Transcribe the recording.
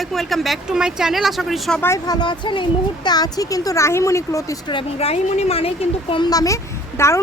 Welcome back to my channel. আশা করি সবাই ভালো আছেন। এই মুহূর্তে আছি কিন্তু রাহিমণি ক্লথ স্টোর, এবং রাহিমণি মানেই কিন্তু কম দামে দারুণ।